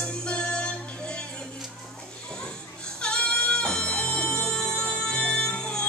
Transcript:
Somebody.